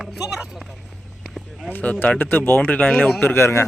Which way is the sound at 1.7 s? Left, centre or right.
Left.